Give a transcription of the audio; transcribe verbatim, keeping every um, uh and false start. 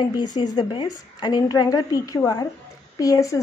And B C is the base, and in triangle P Q R, P S is